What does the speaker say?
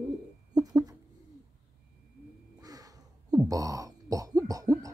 Hubba, hubba, hubba, hubba.